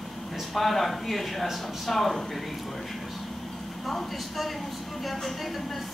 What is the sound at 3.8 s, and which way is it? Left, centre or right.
A woman's voice, centre.